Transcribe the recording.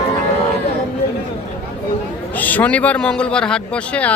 শনিবার মঙ্গলবার হাট বসে।